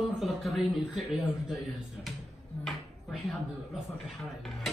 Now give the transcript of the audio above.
Marka la karayna iyo kiciyaa hurda iyo haysaa. Wixii hadda dhafarka xalay.